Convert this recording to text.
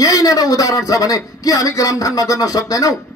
यहीँनिर उदाहरण छ भने के हामी ग्रामथानमा गर्न सक्दैनौँ?